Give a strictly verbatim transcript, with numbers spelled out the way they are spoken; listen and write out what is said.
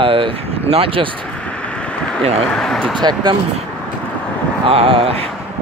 Uh, not just, you know, detect them, uh,